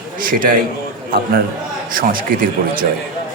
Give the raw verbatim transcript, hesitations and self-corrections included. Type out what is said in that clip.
সেটাই আপনার সংস্কৃতির পরিচয়।